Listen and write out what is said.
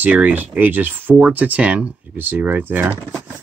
Series, ages 4 to 10. You can see right there.